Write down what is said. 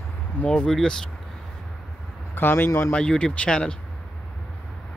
More videos coming on my YouTube channel.